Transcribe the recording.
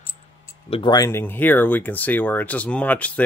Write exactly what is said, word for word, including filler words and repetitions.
The grinding here, we can see where it's just much thinner.